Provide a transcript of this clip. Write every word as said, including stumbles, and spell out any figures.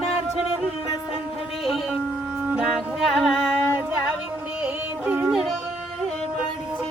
അർജുനൻ സന്തതി നാഗരാജാവിന്റെ തിരുനടയിൽ.